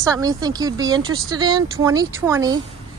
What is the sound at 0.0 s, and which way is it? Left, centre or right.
Speech, centre.